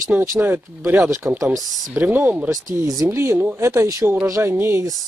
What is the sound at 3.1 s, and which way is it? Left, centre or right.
Speech, right.